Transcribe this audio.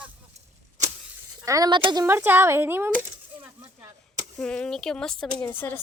આનામાં તો જે મરચા આવે હે નહીં મમ્મી? એ કે મસ્ત મજાનું સરસ.